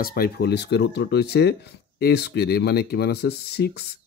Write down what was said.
5 whole square সূত্ৰটো হৈছে এ square. এ মানে কিমান আছে? 6।